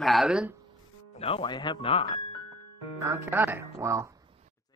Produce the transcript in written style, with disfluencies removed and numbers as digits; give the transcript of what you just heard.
Haven't? No, I have not. Okay, well.